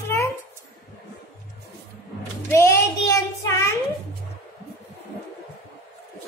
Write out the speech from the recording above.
Friends, Radiant Sun.